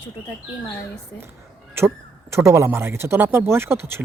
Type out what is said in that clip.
ছোট থাকতেই মারা গেছে। ছোটবেলা মারা গেছে। তখন আপনার বয়স কত ছিল?